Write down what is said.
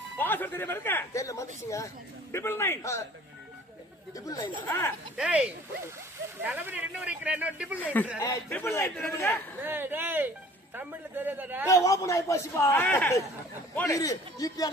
Password தெரியாம இருக்க? தெரியல, மந்துச்சுங்க. 999. 999. டேய், தளபதி ரெண்டு இருக்கிற 999. 999 தெரியுதுங்க. டேய் டேய், தமிழ்ல தெரியாதாடா? ஏய், ஓபன் ஆயி போச்சுப்பா. போடு. இரு, இப்ப.